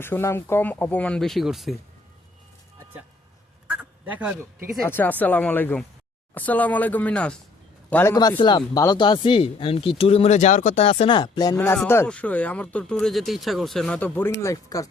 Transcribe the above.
সুনাম কম, অপমান বেশি করছি। আচ্ছা, দেখা হবে, ঠিক আছে। আচ্ছা, আসসালামু আলাইকুম। আসসালামু আলাইকুম মিনাস। ওয়ালাইকুম আসসালাম। ভালো তো আছি। এখন কি ট্যুরে মুরে যাওয়ার কথা আছে না? প্ল্যান মানে আছে তোর? অবশ্যই, আমার তো ট্যুরে যেতে ইচ্ছা করছে, নয়তো বোরিং লাইফ।